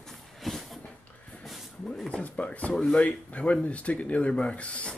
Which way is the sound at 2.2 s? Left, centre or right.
Left.